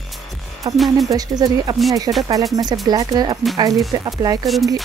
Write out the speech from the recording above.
अब मैंने ब्रश के ज़रिए अपनी eye shadow palette में से ब्लैक कलर अपनी आईलिड पे अप्लाई करूँगी।